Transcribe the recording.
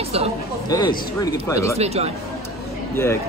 It is. It's really good flavour. It's a bit dry. Yeah.